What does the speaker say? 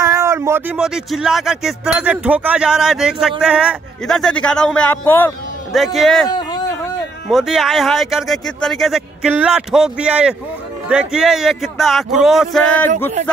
है और मोदी मोदी चिल्लाकर किस तरह से ठोका जा रहा है, देख सकते हैं। इधर से दिखाता हूं मैं आपको, देखिए मोदी आए हाय करके किस तरीके से किल्ला ठोक दिया है। देखिए ये कितना आक्रोश है, गुस्सा।